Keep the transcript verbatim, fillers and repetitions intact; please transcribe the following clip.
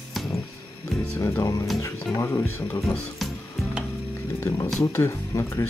Здається, недавно він щось змазувався, тут у нас сліди мазути на кришці.